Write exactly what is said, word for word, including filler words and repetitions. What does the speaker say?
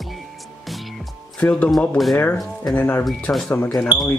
Filled them up with air, and then I retouched them again. I only